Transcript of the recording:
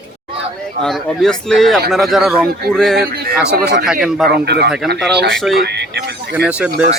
আর obviously আপনারা যারা রংপুরের আশেপাশে থাকেন বা রংপুরে থাকেন, তারা অবশ্যই এখানে এসে বেশ।